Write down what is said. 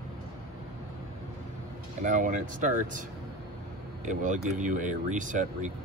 And now when it starts, it will give you a reset